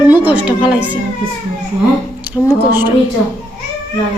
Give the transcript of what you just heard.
মুখোশটা ফালাইছে। হ্যাঁ। মুখোশটা।